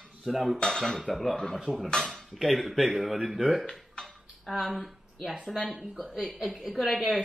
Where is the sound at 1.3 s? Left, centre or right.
Centre.